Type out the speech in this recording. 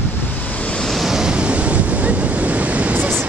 What's this?